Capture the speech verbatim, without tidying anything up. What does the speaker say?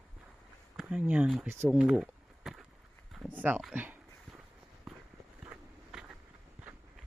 มาย่างไปส่งลูก เศร้า